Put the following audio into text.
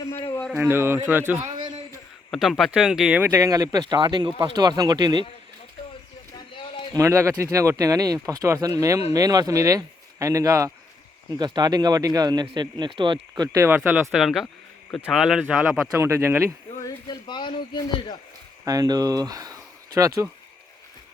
And చూడొచ్చు, మొత్తం పచ్చగా. ఇంక ఏమిటి ఏం కాదు, ఇప్పుడే స్టార్టింగ్ ఫస్ట్ వర్షం కొట్టింది. మొన్నటి దాకా చిన్న చిన్న కొట్టినాయి కానీ ఫస్ట్ వర్షం మెయిన్ వర్షం ఇదే. అండ్ ఇంకా ఇంకా స్టార్టింగ్ కాబట్టి ఇంకా నెక్స్ట్ నెక్స్ట్ కొట్టే వర్షాలు వస్తాయి కనుక చాలా అంటే చాలా పచ్చగా ఉంటుంది జంగలి. అండ్ చూడొచ్చు.